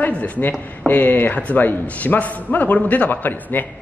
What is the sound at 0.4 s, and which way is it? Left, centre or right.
Speech, left.